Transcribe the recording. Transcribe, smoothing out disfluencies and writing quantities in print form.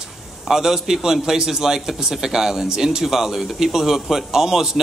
Are those people in places like the Pacific Islands, in Tuvalu, the people who have put almost no